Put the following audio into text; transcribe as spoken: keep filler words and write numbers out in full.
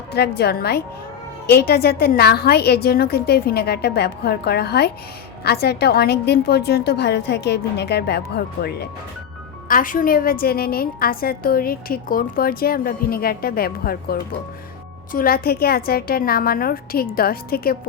ছত্রাক জন্মায়। এইটা যাতে না হয় এর জন্য কিন্তু এই ভিনেগারটা ব্যবহার করা হয়। আচারটা অনেক দিন পর্যন্ত ভালো থাকে এই ভিনেগার ব্যবহার করলে। আসুন এবার জেনে নিন আচার তৈরির ঠিক কোন পর্যায়ে আমরা ভিনেগারটা ব্যবহার করব। চুলা থেকে আচারটা নামানোর ঠিক দশ থেকে।